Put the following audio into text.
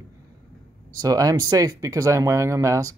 So I am safe because I am wearing a mask.